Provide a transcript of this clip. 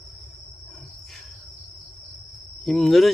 잎.